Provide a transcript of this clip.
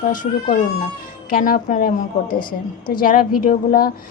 করা শুরু করুন না, কেন আপনারা এমন করতেছেন? তো যারা ভিডিওগুলো